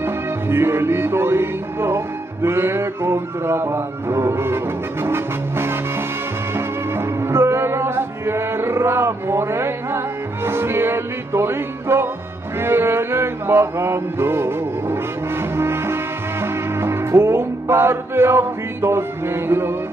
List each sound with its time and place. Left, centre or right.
0.0 s music: right